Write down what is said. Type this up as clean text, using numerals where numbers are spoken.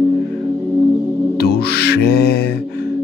Душе.